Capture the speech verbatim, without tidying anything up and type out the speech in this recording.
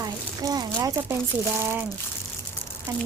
ก็อย่างแรกจะเป็นสีแดง อันนี้